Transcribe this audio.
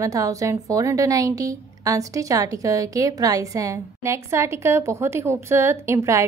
1490 unstitch article के price हैं। Next article बहुत ही खूबसूरत।